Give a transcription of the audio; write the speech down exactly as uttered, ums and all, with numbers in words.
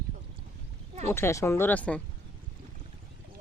উঠে সুন্দর আছে।